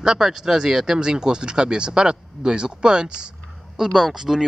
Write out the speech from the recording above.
Na parte traseira temos encosto de cabeça para dois ocupantes, os bancos do New